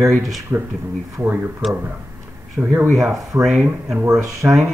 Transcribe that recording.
Very descriptively for your program. So here we have frame, and we're assigning